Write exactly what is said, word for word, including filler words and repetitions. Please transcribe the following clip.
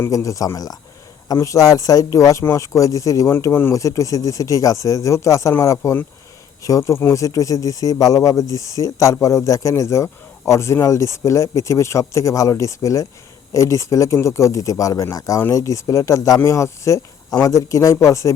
কিন্তু ঝামেলা। আমি চার সাইড দিয়ে ওয়াশ মশ করে দিছি, রিবন টিবন মুছে টুছে দিছি, ঠিক আছে। যেহেতু আসার মারা ফোন সেহেতু মুছে টুছে দিছি, ভালোভাবে দিচ্ছি। তারপরেও দেখেন এই যে অরিজিনাল ডিসপ্লে, পৃথিবীর সব থেকে ভালো ডিসপ্লে। এই ডিসপ্লে কিন্তু কেউ দিতে পারবে না, কারণ এই ডিসপ্লেটার দামই হচ্ছে আমাদের কিনাই পড়ছে।